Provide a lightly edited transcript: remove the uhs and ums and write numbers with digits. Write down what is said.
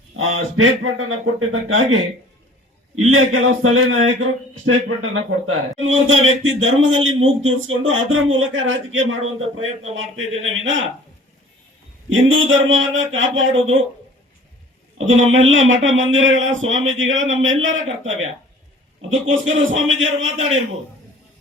Statement ಅನ್ನ ಕೊಟ್ಟಿದ್ದಕ್ಕಾಗಿ ಇಲ್ಲಿಯ ಕೆಲವು ಸ್ಥಳೀಯ ನಾಯಕರು ಸ್ಟೇಟ್ಮೆಂಟ್ ಅನ್ನ ಕೊಡ್ತಾರೆ. ಅನ್ನುವಂತ ವ್ಯಕ್ತಿ ಧರ್ಮದಲ್ಲಿ ಮೂಗು ತೋರಿಸ್ಕೊಂಡು ಅದರ ಮೂಲಕ ರಾಜಕೀಯ ಮಾಡುವಂತ ಪ್ರಯತ್ನ ಮಾಡ್ತಾ ಇದ್ದೇನೆ ವಿನ, ಹಿಂದೂ ಧರ್ಮವನ್ನ ಕಾಪಾಡುವುದು ಅದು ನಮ್ಮೆಲ್ಲ ಮಠ ಮಂದಿರಗಳ, ಸ್ವಾಮೀಜಿಗಳ, ನಮ್ಮೆಲ್ಲರ ಕರ್ತವ್ಯ. ಅದಕ್ಕೋಸ್ಕರ ಸ್ವಾಮೀಜಿಯವರು ಮಾತಾಡಿರ್ಬೋದು.